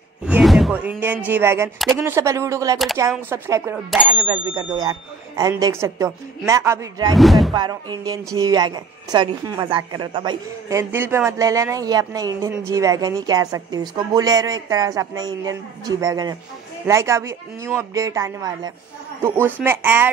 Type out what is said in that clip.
ये देखो Indian G wagon. लेकिन उससे पहले वीडियो को लाइक करो, चैनल को सब्सक्राइब करो, bell icon press भी कर दो यार। एंड देख सकते हो मैं अभी ड्राइव कर पा रहा हूँ इंडियन G wagon. Sorry मजाक कर रहा था भाई, दिल पे मत ले लेना, ये अपना इंडियन जी वैगन ही कह सकते हो इसको। बोलेरो एक तरह से अपना इंडियन जी वैगन है। लाइक अभी न्यू अपडेट आने वाला है तो उसमें ऐड।